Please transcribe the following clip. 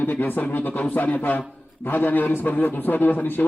घेसर विरुद्ध कौसा आणि आता 10 जानेवारी स्पर्धेचा दुसरा दिवस आणि शेवट.